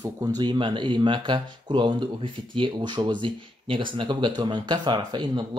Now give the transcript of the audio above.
Ku nzu y'Imana iri Maka, kuri wa wundi ubifitiye ubushobozi. Nyagasani akavuga ati: "Waman kafara fa inna."